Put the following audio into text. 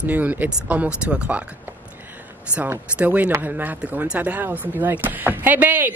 Noon, it's almost 2 o'clock. So still waiting on him. I have to go inside the house and be like, hey babe.